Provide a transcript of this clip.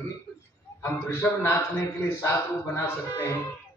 हम वृषभ नाचने के लिए 7 रूप बना सकते हैं।